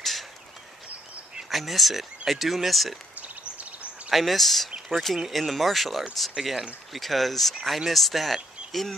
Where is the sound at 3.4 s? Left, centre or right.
Right.